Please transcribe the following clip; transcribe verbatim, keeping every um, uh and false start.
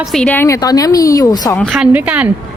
สีแดงเนี่ยตอนนี้มีอยู่ สอง คันด้วยกัน